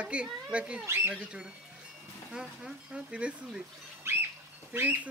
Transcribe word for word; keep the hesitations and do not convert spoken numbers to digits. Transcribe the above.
Lucky lucky lucky చూడు, తినేస్తుంది తినేస్తుంది.